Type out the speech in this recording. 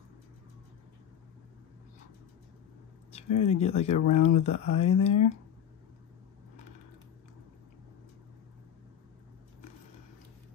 Try to get like around with the eye there.